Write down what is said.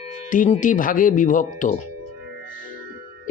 তিনটি ভাগে বিভক্ত।